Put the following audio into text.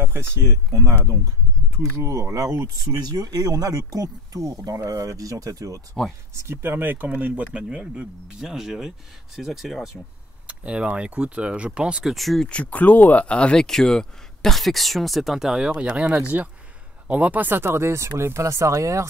Apprécier, on a donc toujours la route sous les yeux et on a le contour dans la vision tête haute. Ce qui permet, comme on a une boîte manuelle, de bien gérer ses accélérations. Eh ben écoute, je pense que tu clôt avec perfection cet intérieur, il n'y a rien à dire. On va pas s'attarder sur les places arrière.